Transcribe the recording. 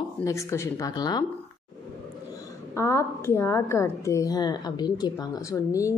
Next question பார்க்கலாம். App கியா கர்த்தே ஹேன் அப்படின்னு கேட்பாங்க. ஸோ நீங்கள்